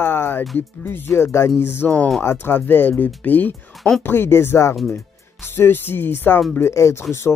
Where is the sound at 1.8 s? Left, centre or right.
Centre.